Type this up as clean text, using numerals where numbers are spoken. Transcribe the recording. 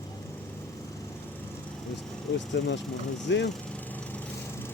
Ось це наш магазин.